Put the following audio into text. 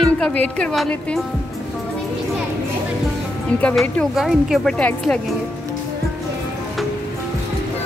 इनका वेट करवा लेते हैं, इनका वेट होगा, इनके ऊपर टैक्स लगेंगे।